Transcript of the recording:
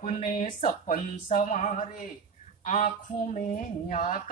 अपने सपन संवारे आंखों में।